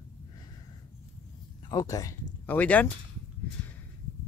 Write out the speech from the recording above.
Okay. Are we done?